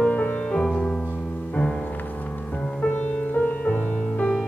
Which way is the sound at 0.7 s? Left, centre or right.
Centre.